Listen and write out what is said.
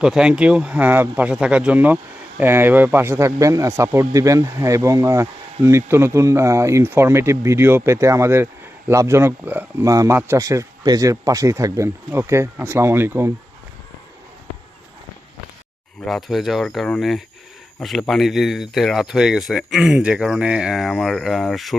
তো thank you পাশে থাকার জন্য। এভাবে পাশে থাকবেন, সাপোর্ট দিবেন এবং নিত্য নতুন ইনফরমেটিভ ভিডিও পেতে আমাদের লাভজনক মাছ চাষের পেজের পাশেই থাকবেন। ওকে, আসসালামু আলাইকুম। রাত হয়ে যাওয়ার কারণে আসলে পানি দিতে দিতে রাত হয়ে গেছে, যে কারণে আমার।